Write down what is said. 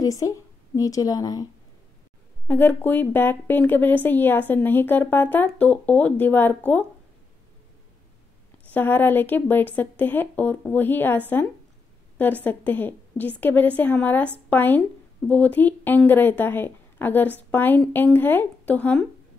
इसे नीचे लाना है। अगर कोई बैक पेन के वजह से ये आसन नहीं कर पाता तो वो दीवार को सहारा लेके बैठ सकते हैं और वही आसन कर सकते हैं, जिसके वजह से हमारा स्पाइन बहुत ही यंग रहता है। अगर स्पाइन यंग है तो हम।